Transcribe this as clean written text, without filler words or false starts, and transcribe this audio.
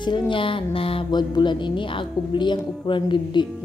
Kecilnya. Nah, buat bulan ini aku beli yang ukuran gede.